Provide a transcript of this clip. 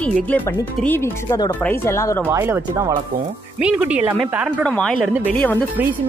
எக்லே பண்ணி 3 வீக்ஸ்க்கு அதோட பிரைஸ் எல்லாம் அதோட வாயில வச்சு தான் வளர்க்கும். மீன் குட்டி எல்லாமே பேரண்டோட வாயில இருந்து வெளியே வந்து ஃப்ரீ.